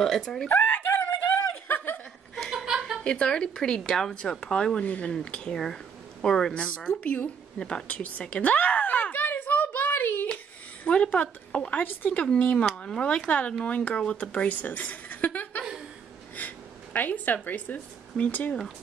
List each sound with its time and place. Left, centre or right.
0.2 s speech: centre
0.6 s snicker: left
2.5 s chuckle: centre
3.0 s speech: centre
6.5 s speech: left
7.5 s speech: centre
7.9 s a sound: left
10.3 s a sound: left
11.8 s speech: left
12.1 s speech: left
14.5 s a woman's voice: left
16.3 s a sound: left
18.1 s speech: left